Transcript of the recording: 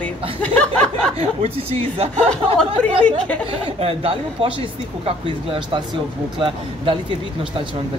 Ući će iza. Otprilike. Da li mu pošalje sliku kako izgleda, šta si obukla, da li ti je bitno šta će on da